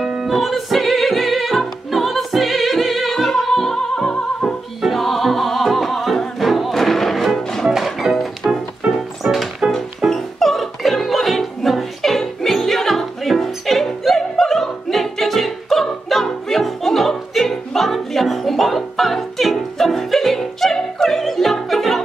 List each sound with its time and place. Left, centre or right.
0.0 s music: centre
0.3 s music: centre
4.8 s music: centre
8.8 s music: centre
9.2 s music: right
9.7 s music: centre
20.7 s opera: centre